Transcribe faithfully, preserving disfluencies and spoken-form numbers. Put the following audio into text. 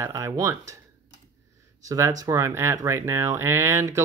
I want. So that's where I'm at right now, and